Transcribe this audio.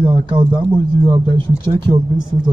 Your account, how much do you have that you should check your message.